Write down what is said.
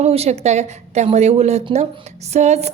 पाहू शकता, त्यामध्ये उलथनं सहज.